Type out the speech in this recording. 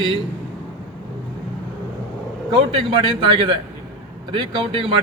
Counting ಮಾಡಿ ಅಂತ ಆಗಿದೆ. ರೀಕೌಂಟಿಂಗ್ ಮಾಡಿ.